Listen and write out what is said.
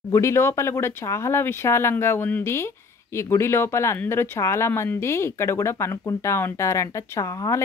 గుడి లోపల కూడా చాలా విశాలంగా ఉంది. ఈ గుడి లోపల అందరూ చాలా మంది ఇక్కడ కూడా పనుకుంటా ఉంటారంట. చాలా.